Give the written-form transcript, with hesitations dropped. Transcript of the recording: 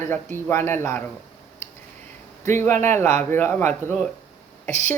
T1 နဲ့လာတော့ T1 နဲ့လာပြီးတော့အဲ့မှာသူတို့အရှစ်